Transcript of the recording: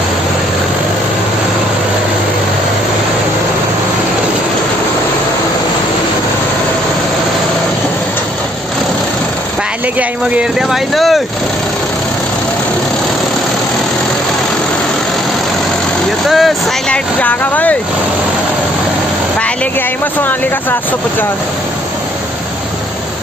पहले क्या ही में घेर दिया भाई ने, ये तो साइलाइट जाएगा भाई। पहले क्या ही में सोनालिका 750।